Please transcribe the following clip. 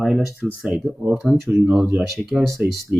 Paylaştırılsaydı ortanca çocuğun alacağı şeker sayısı ile.